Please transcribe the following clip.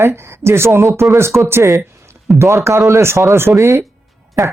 যে অনুপ্রবেশ করছে, দরকার হলে সরাসরি।